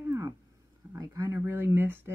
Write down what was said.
Yeah, I kind of really missed it.